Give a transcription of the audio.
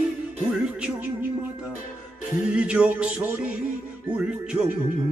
울 적마다 기적소리 울 적마다.